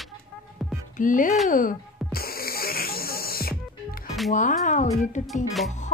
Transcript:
Blue. Wow, ये तो T बहुत।